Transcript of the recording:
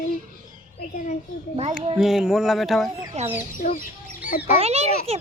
અહીંયા મોરલા બેઠા હોય. હવે નહીં રૂકે.